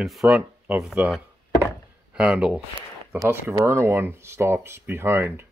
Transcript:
In front of the handle. The Husqvarna one stops behind.